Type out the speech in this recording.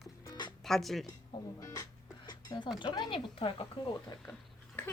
바질. 허브 바질. 그래서 쪼매니부터 할까? 큰 거부터 할까?